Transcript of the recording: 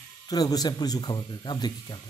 तुरंत गुस्से में पुलिस को खबर करके। अब देखिए क्या होता है।